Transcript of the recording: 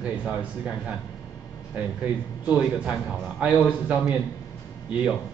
可以稍微试看看，哎，可以做一个参考啦。iOS 上面也有。